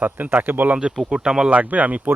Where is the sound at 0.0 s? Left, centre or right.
Right.